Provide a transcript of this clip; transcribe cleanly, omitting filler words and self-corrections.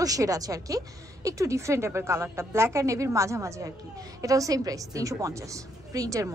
Shade আছে আর কি, একটু ডিফারেন্ট টাইপের কালারটা, ব্ল্যাক আর নেভির মাঝামাঝি আর কি। এটাও সেম প্রাইস 350 প্রিন্টের।